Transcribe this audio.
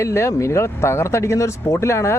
മീനുകൾ തകർത്തടിക്കുന്ന ഒരു സ്പോട്ടിലാണ്.